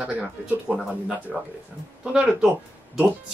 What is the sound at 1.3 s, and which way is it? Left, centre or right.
Speech, centre.